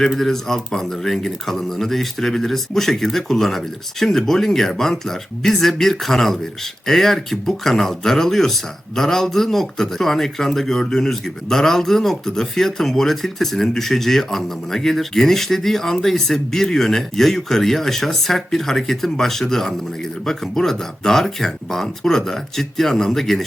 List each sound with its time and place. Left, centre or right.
0.2 s speech: centre